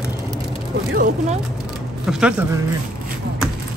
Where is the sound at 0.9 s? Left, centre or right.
Right.